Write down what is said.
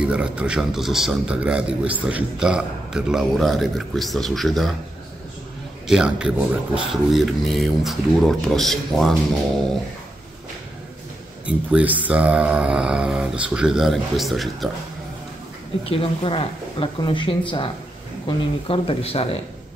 Vivere a 360 gradi questa città, per lavorare per questa società e anche poi per costruirmi un futuro il prossimo anno in questa società, in questa città. E chiedo ancora, la conoscenza con il Nicorda risale